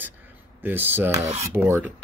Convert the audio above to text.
this board.